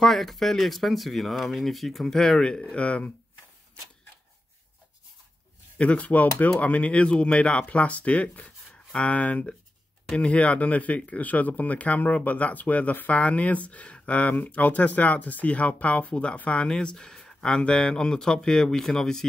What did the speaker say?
Quite fairly expensive, you know. I mean, if you compare it, it looks well built. I mean, it is all made out of plastic, and in here, I don't know if it shows up on the camera, but that's where the fan is. I'll test it out to see how powerful that fan is. And then on the top here, we can obviously